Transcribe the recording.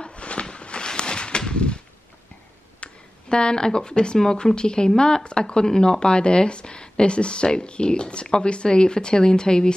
Then I got this mug from TKMaxx. I couldn't not buy this. This is so cute. Obviously for Tilly and Toby.